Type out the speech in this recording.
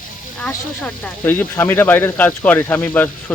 আশু সর্দার। তো এই যে স্বামীরা বাইরে কাজ করে, স্বামী বা